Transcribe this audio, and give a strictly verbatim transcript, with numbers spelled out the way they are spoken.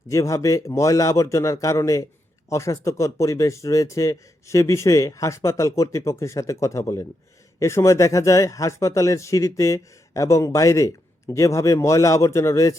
যেভাবে ময়লা আবর্জনার কারণে অস্বাস্থ্যকর পরিবেশ রয়েছে সে বিষয়ে হাসপাতাল কর্তৃপক্ষের সাথে কথা বলেন। এ সময় দেখা যায়, হাসপাতালের সিঁড়িতে এবং বাইরে যেভাবে ময়লা আবর্জনা রয়েছে।